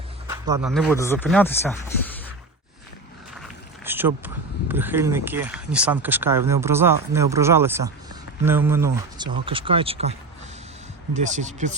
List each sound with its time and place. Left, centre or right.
0.3 s speech: centre
3.8 s a sound: centre
4.7 s speech: centre